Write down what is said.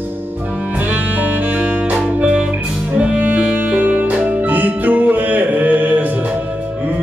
Y tú eres.